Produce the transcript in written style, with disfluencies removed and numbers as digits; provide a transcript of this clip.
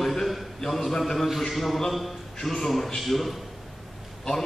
Yalnız ben Temel Coşkun'a buradan şunu sormak istiyorum.